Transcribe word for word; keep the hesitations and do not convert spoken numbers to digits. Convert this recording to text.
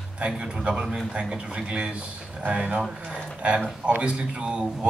Thank you to Double Mean, thank you to Wrigley's, uh, you know, and obviously to.